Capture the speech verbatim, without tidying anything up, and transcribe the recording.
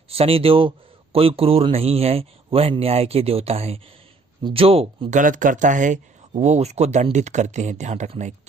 शनिदेव कोई क्रूर नहीं है, वह न्याय के देवता हैं। जो गलत करता है वो उसको दंडित करते हैं, ध्यान रखना।